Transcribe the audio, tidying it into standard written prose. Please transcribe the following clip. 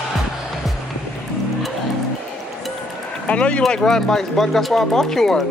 I know you like riding bikes, Buck. That's why I bought you one.